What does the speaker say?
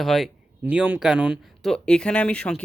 হয়, নিয়ম কানুন। তো এখানে আমি সংক্ষিপ্ত।